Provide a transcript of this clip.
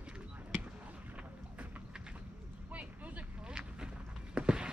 Wait, there's a code?